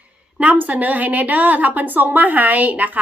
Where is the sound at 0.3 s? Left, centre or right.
Right.